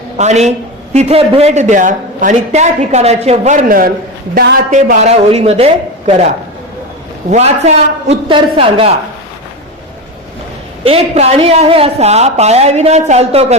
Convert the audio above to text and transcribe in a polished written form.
आणि तिथे भेट द्या आणि त्या ठिकाणाचे वर्णन 10 ते 12 ओळीमध्ये करा. वाचा, उत्तर सांगा. एक प्राणी आहे असा, पायाविना चालतो.